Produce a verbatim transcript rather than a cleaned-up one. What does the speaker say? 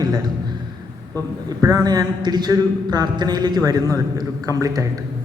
ഇല്ലായിരുന്നു. അപ്പം ഇപ്പോഴാണ് ഞാൻ തിരിച്ചൊരു പ്രാർത്ഥനയിലേക്ക് വരുന്നത് ഒരു കംപ്ലീറ്റ് ആയിട്ട്.